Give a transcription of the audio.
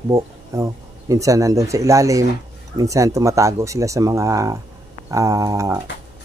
No? Minsan nandun sa ilalim, minsan tumatago sila sa mga